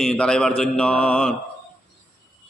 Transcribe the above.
দাঁড়াইবার জন্য।